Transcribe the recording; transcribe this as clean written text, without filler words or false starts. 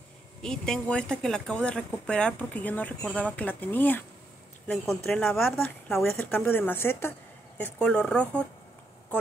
Y tengo esta que la acabo de recuperar porque yo no recordaba que la tenía. La encontré en la barda. La voy a hacer cambio de maceta. Es color rojo.